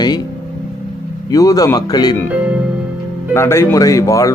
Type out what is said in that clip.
யூத மக்களின் நடைமுறை.